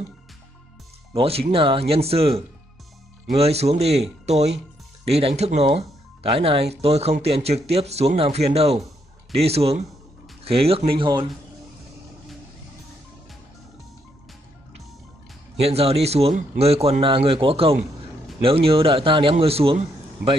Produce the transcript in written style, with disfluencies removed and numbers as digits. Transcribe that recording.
Đó chính là nhân sư. Ngươi xuống đi, tôi đi đánh thức nó. Cái này tôi không tiện trực tiếp xuống làm phiền đâu. Đi xuống. Khế ước linh hồn. Hiện giờ đi xuống, ngươi còn là người có công. Nếu như đợi ta ném ngươi xuống, vậy.